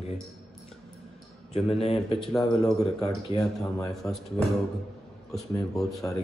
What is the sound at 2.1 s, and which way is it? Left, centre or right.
Speech, centre.